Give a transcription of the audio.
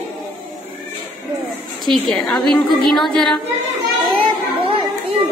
ठीक है, अब इनको गिनो जरा। 1 2 3।